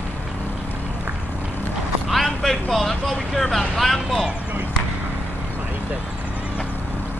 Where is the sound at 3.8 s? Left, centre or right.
Centre.